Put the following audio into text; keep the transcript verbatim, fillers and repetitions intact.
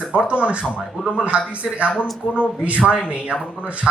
বর্তমান সময় উলুমুল হাদিসের এমন কোনো বিষয় নেই, এমন কোনো।